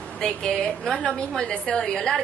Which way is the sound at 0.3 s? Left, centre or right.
Centre.